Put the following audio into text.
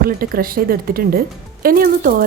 ഇട്ട് ക്രഷ് ചെയ്തെടുത്തിട്ടുണ്ട്. ഇനി ഒന്ന്.